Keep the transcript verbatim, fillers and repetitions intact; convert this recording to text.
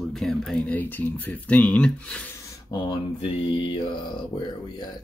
Campaign eighteen fifteen on the, uh, where are we at?